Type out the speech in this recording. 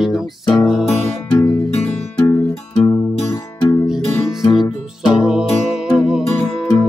Não sabe que eu me sinto só.